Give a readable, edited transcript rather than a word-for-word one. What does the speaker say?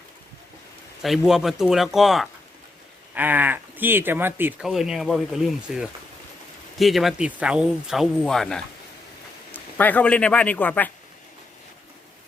ใส่บัวประตูแล้วก็ ที่จะมาติดเขาเอิ้นเนี่ยว่าพี่ก็ลืมซื้อ ที่จะมาติดเสาบัวนะ ไปเข้าไปเล่นในบ้านดีกว่าไป